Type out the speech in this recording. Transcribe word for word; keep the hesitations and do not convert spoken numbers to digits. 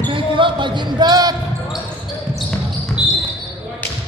Make it up by getting back.